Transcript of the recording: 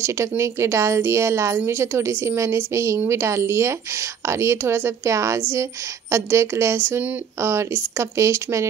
चटकने के लिए डाल दिया है लाल मिर्च, थोड़ी सी मैंने इसमें हींग भी डाल ली है। और ये थोड़ा सा प्याज, अदरक, लहसुन और इसका पेस्ट मैंने।